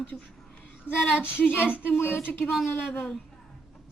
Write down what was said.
Już. Zaraz 30 mój oczekiwany level.